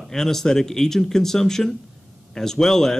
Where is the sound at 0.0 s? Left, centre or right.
Centre.